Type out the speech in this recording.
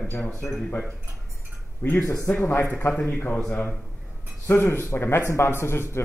In general surgery, but we used a sickle knife to cut the mucosa, scissors, like a Metzenbaum scissors to